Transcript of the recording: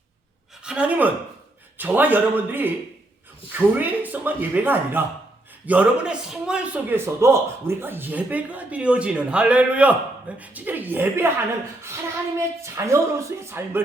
하나님은 저와 여러분들이 교회에서만 예배가 아니라 여러분의 생활 속에서도 우리가 예배가 되어지는, 할렐루야, 진짜 예배하는 하나님의 자녀로서의 삶을.